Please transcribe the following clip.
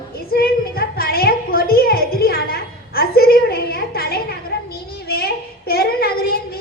Israel மிக பழைய கொடிய எதிரியான அசிரியுடைய தலைநகரம் நினிவே பெருநகரின்.